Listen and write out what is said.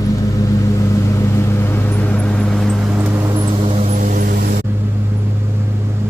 (no speech)